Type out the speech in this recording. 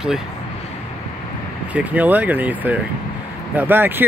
Kicking your leg underneath there. Now back here,